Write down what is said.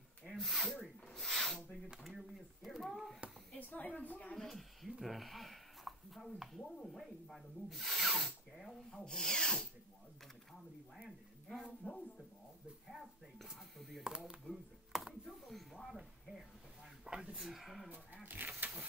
And scariness. I don't think it's nearly as scary as Chapter It's not even scary. Since I was blown away by the movie's epic scale, how hilarious it was when the comedy landed, and most of all, the cast they got for the adult losers. They took a lot of care to find physically similar actors.